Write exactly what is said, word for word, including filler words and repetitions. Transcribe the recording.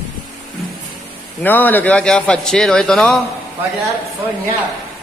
No, lo que va a quedar fachero esto, ¿no? Va a quedar soñado.